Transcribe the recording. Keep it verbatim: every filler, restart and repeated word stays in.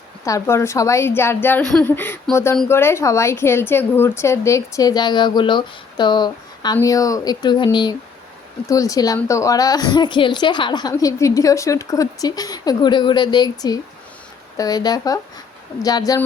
তারপর সবাই যার যার মতন করে সবাই খেলছে, ঘুরছে, দেখছে জায়গাগুলো। তো আমিও একটুখানি তুলছিলাম। তো ওরা খেলছে আর আমি ভিডিও শ্যুট করছি, ঘুরে ঘুরে দেখছি। তো এই দেখো, যার যার।